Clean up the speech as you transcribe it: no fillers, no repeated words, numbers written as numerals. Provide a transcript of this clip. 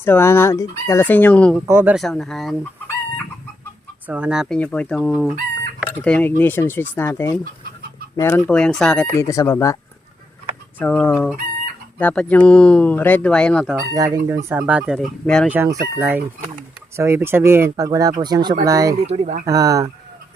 So, kalasin yung cover sa unahan. So, hanapin nyo po ito yung ignition switch natin. Meron po yung socket dito sa baba. So, dapat yung red wire na to galing dun sa battery. Meron siyang supply. So, ibig sabihin, pag wala po siyang supply, Dito, di ba?